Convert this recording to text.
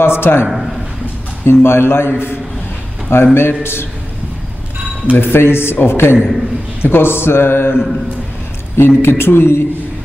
First time in my life I met the face of Kenya, because in Kitui.